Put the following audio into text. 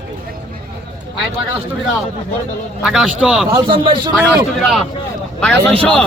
পাকা 8 বিরা, পাকা 8, পাকা 8 বিরা, পাকা 600।